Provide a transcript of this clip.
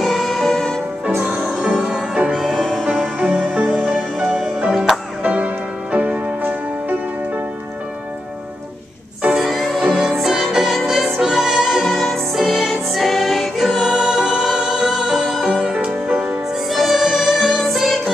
Since I met this blessed Savior, since He